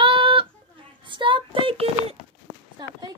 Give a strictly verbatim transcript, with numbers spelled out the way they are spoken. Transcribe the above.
Stop making it. Stop making.